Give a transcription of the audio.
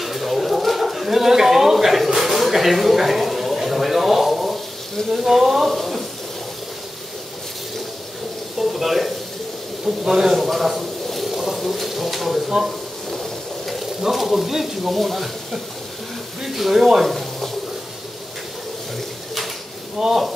トップ誰？トップ誰やろ。あ、なんかこれ電気がもうない。電気が弱いな。あ。